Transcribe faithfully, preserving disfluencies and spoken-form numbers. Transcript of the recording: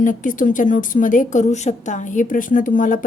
नक्कीच तुमच्या नोट्समध्ये करू शकता. हे प्रश्न तुम्हाला.